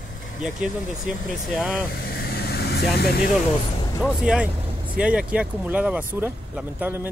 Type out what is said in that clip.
Y aquí es donde siempre se han venido los... No, sí hay aquí acumulada basura, lamentablemente.